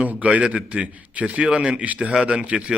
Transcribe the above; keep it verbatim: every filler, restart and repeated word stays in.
Gayret etti. Kesiran yani içtihaden.